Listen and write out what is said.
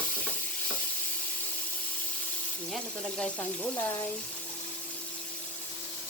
Ayan, ito na guys ang gulay.